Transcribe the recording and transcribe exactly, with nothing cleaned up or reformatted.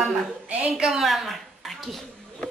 Mamá, venga, mamá, aquí.